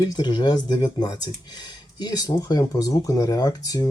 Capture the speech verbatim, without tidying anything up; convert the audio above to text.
Фільтр G S дев'ятнадцять. І слухаємо по звуку на реакцію.